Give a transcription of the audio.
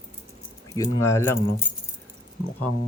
Yun nga lang, no? Mukhang